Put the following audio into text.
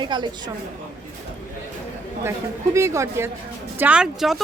Collection দেখেন, খুবই gorgeous. যার যত